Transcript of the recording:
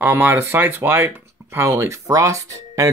I have a Sideswipe, Power Frost,